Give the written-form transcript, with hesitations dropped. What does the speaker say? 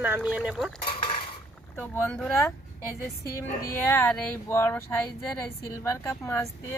নামিয়ে নেব। তো বন্ধুরা, এই যে সিম দিয়ে আর এই বড় সাইজের এই সিলভার কাপ মাছ দিয়ে।